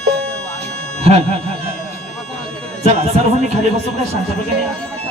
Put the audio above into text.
चला, सर्वांनी खाली बसून का शांत प्रकारे.